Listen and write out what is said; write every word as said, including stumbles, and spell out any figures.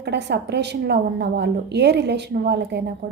ఇక్కడ సపరేషన్లో ఉన్న వాళ్ళు ఏ రిలేషన్ వాళ్ళకైనా కూడా.